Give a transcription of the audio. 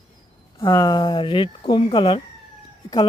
red com colour.